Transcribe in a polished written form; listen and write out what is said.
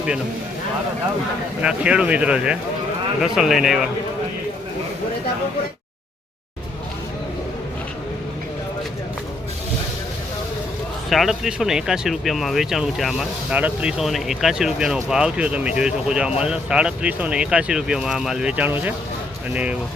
રૂપિયાનો. અને આ ખેડૂત મિત્ર છે, લસણ લઈને આવ્યા. 3781 રૂપિયામાં વેચાણું છે આ માલ. 3781 રૂપિયાનો ભાવ થયો. તમે જોઈ શકો છો, આ માલનો 3781 રૂપિયામાં આ માલ વેચાણો છે અને.